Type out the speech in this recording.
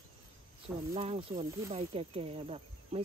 ส่วนล่างส่วนที่ใบแก่ๆแบบไม่